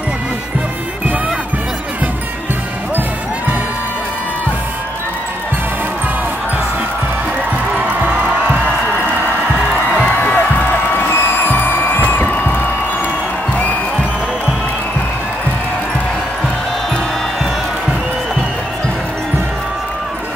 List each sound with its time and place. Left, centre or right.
7.7 s music: right
10.0 s music: left